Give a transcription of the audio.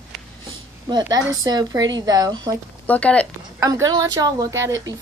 But that is so pretty though. Like, look at it. I'm gonna let y'all look at it.